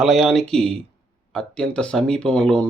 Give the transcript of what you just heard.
ఆలయానికి అత్యంత సమీపంలో.